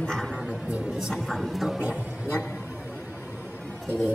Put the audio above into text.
Tạo ra được những cái sản phẩm tốt đẹp nhất. Thì.